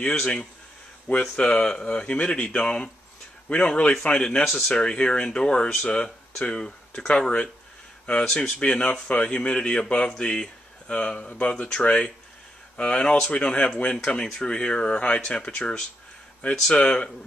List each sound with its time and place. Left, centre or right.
0.1 s speech: centre
4.5 s speech: centre
4.7 s speech: centre
8.3 s speech: centre
8.5 s speech: left